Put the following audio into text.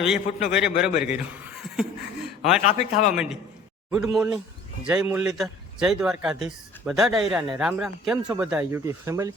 20 ફૂટનું કર્યું, બરોબર કર્યું. હવે ટ્રાફિક થવા માંડી. ગુડ મોર્નિંગ, જય મુરલીધર, જય દ્વારકાધીશ. બધા ડાયરાને રામ રામ. કેમ છો બધા યુટ્યુબ ફેમિલી?